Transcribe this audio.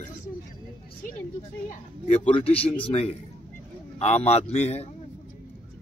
ये पॉलिटिशियंस नहीं है, आम आदमी है।